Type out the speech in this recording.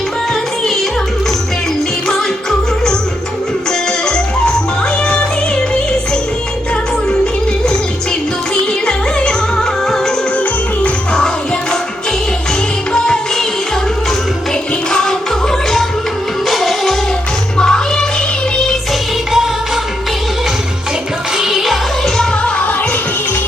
നേരം വെള്ളിമാൻ കുളുമ്പ് മായാദേവി സീത മുന്നിൽ ചെന്നു വീണയാടി. കായമൊക്കെ ഹേമനീരം വെള്ളിമാൻ കുളമ്പ് മായാദേവി സീത മുന്നിൽ ചെന്നു വീണയാടി.